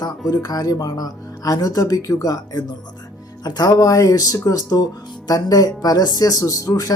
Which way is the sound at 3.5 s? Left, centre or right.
Left.